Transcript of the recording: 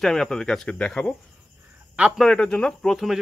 আমি আপনাদের আজকে দেখাবো। আপনারা এটার জন্য প্রথমে যে